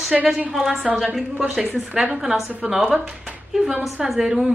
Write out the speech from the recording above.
Chega de enrolação, já clica em gostei, se inscreve no canal se for nova e vamos fazer um